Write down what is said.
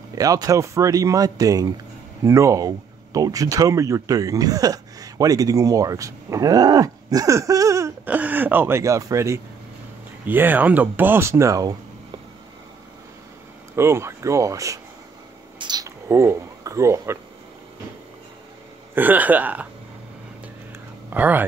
I'll tell Freddy my thing. No, don't you tell me your thing. Why do you get the good marks? Oh my god, Freddy. Yeah, I'm the boss now. Oh my gosh. Oh my god. Alright.